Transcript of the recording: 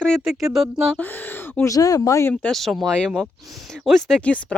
критики до дна. Уже маємо те, що маємо. Ось такі справи.